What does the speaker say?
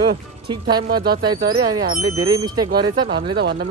ठिक टाइममा जचाइछ अरे। अनि हामीले धेरै मिस्टेक गरेछौँ, हामीले त भन्न।